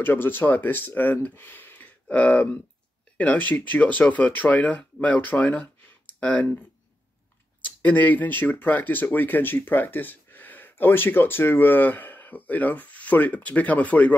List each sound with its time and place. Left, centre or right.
0.0 s speech: left
7.8 s speech: left